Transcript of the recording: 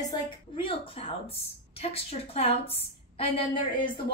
It's like real clouds, textured clouds, and then there is the